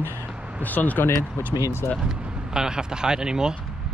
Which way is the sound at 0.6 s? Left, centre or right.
Left.